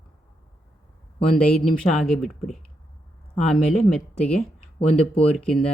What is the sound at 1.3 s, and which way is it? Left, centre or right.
Speech, centre.